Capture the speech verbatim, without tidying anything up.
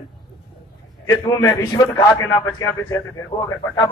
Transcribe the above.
جے توں میں رشوت کھا کے نہ بچیاں پچھے، تے فیر اوہ اگر پٹا۔